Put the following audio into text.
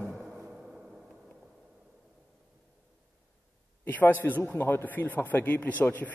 Ich weiß, wir suchen heute vielfach vergeblich solche